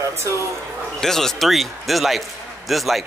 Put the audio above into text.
Two. This was 3. This is like.